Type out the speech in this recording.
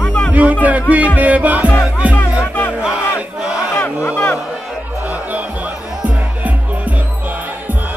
You take we never hesitate to rise my war.